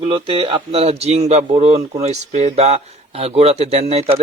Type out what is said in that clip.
গুলোতে আপনারা জিঙ্ক বা বোরন কোনো স্প্রে বা গোড়াতে দেন নাই, তাদের।